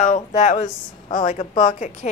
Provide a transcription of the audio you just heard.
That was like a buck at